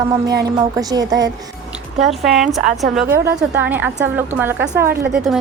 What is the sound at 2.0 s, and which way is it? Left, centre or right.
A woman's voice, centre.